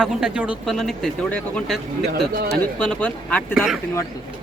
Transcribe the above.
गुंठ्यात जेवढं उत्पन्न निघतंय तेवढं एका गुंठ्यात निघतं आणि उत्पन्न पण 8 ते 10 पटीने वाढतं.